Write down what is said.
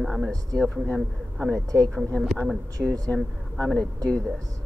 I'm going to steal from him, I'm going to take from him, I'm going to choose him, I'm going to do this.